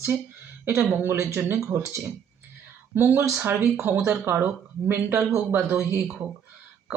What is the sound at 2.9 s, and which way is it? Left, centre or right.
Speech, right.